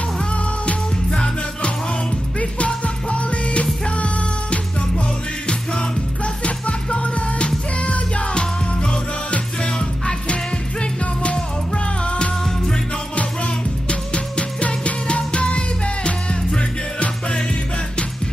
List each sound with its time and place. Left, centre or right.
2.6 s music: left
5.5 s music: left
6.2 s music: left